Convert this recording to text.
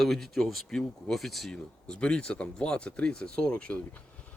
Заведіть його в спілку офіційно. Зберіться там 20, 30, 40 чоловік.